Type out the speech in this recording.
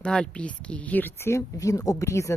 На Альпійській гірці він обрізаний.